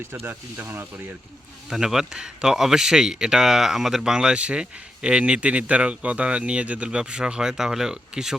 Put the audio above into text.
দেওয়ার চিন্তা ভাবনা করি আর কি। ধন্যবাদ। তো অবশ্যই এটা আমাদের বাংলাদেশে এই নীতি নির্ধারকতা নিয়ে যদি ব্যবসা হয় তাহলে কৃষক।